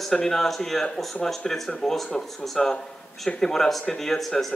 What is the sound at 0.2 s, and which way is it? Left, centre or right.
Speech, centre.